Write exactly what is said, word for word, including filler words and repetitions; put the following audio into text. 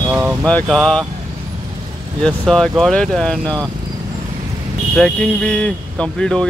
Uh, मैं कहा yes I got it and trekking भी कंप्लीट हो।